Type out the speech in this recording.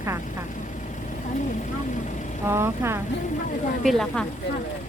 ค่ะค่ะ ตอนเห็นท่านนะ อ๋อค่ะ ปิดแล้วค่ะ ค่ะ